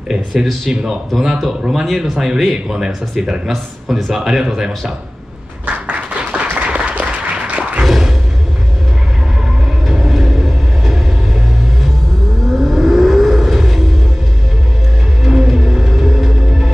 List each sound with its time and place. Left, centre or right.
0.1 s speech: centre
5.9 s applause: right
7.8 s music: centre
9.8 s train: centre
12.5 s vehicle: centre
15.2 s music: centre